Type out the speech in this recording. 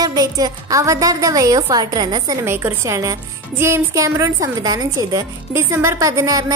Update Avatar the way of water എന്ന സിനിമയെക്കുറിച്ചാണ്. James Cameron സംവിധാനം ചെയ്ത് ഡിസംബർ 16-ന്.